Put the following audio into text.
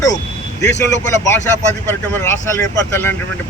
దేశం లోపల భాషా ప్రాతిపదికమైన రాష్ట్రాలు ఏర్పరచాలనేటువంటి.